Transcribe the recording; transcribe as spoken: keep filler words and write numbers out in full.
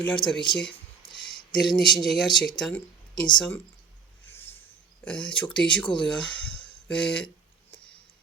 Tabii ki derinleşince gerçekten insan e, çok değişik oluyor ve.